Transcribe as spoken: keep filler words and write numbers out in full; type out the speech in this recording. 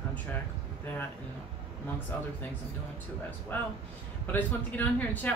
On track with that, and amongst other things I'm doing too as well. But I just want to get on here and chat.